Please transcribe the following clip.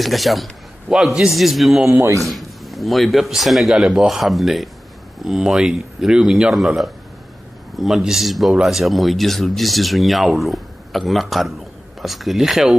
Nga ci am? Waaw, gis-gis bi moom mooy bépp Sénégalais boo xam ne mooy réew mi ñor na la. Man gis-gis boobu laa si am, mooy gis-gisu ñaawlu ak naqarlu, parce que li xew.